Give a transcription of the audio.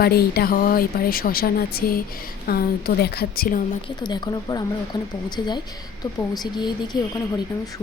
এইটা হয়, এপারে শ্মশান আছে, তো দেখাচ্ছিলো আমাকে। তো দেখানোর পর আমরা ওখানে পৌঁছে যাই। তো পৌঁছে গিয়েই দেখি ওখানে হরিনাম।